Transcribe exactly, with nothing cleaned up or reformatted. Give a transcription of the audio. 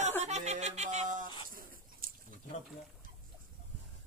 Memang.